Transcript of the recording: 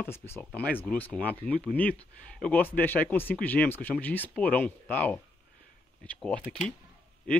Pessoal, tá mais grosso que um lápis, muito bonito. Eu gosto de deixar aí com 5 gemas, que eu chamo de esporão, tá? Ó. A gente corta aqui.